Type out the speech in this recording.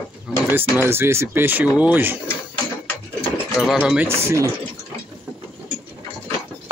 Vamos ver se nós vemos esse peixe hoje. Provavelmente sim.